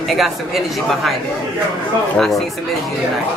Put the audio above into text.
It got some energy behind it. I seen some energy tonight.